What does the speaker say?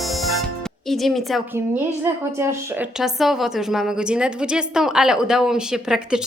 Idzie mi całkiem nieźle, chociaż czasowo to już mamy godzinę 20, ale udało mi się praktycznie.